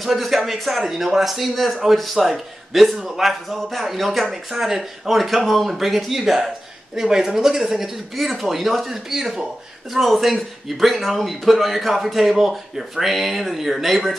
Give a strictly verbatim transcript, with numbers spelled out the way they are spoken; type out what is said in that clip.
So it just got me excited. You know, when I seen this, I was just like, this is what life is all about. You know, it got me excited. I want to come home and bring it to you guys. Anyways, I mean, look at this thing. It's just beautiful. You know, it's just beautiful. It's one of those things, you bring it home, you put it on your coffee table, your friend and your neighbor.